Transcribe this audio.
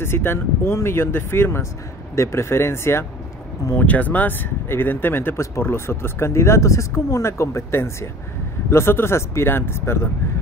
Necesitan 1 millón de firmas, de preferencia muchas más, evidentemente pues por los otros candidatos, es como una competencia, los otros aspirantes, perdón.